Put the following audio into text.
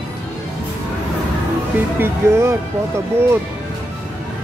Picture, photo booth.